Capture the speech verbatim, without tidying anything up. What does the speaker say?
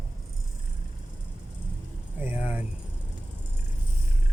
Ayan.